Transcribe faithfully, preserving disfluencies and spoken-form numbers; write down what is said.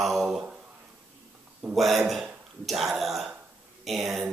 How web data and